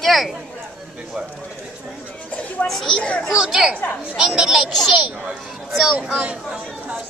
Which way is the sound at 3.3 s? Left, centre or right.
Centre.